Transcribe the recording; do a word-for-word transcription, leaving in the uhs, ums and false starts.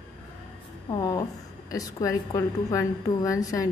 Of square equal to one two one.